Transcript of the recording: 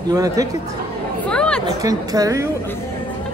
You wanna take it? For what? I can carry you.